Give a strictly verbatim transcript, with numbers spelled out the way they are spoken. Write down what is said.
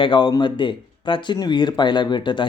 या गावामध्ये प्राचीन विहीर पाहायला भेटत आहे.